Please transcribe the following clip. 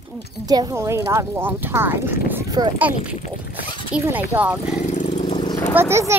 Definitely not a long time for any people, even a dog. But this is